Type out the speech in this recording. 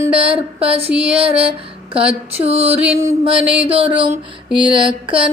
பசியற கச்சூரின் மனைதொறும் இரக்க.